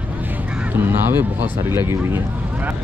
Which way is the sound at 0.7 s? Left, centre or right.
Right.